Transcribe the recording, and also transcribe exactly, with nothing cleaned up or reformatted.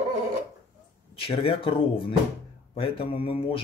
Червяк ровный, поэтому мы можем